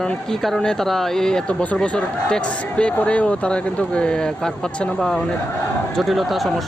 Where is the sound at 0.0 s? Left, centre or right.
Centre.